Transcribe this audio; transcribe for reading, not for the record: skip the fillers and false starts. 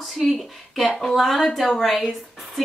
To get Lana Del Rey's